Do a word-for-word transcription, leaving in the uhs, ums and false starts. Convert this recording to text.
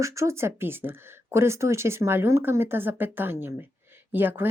Що ця пісня, користуючись малюнками та запитаннями. Як ви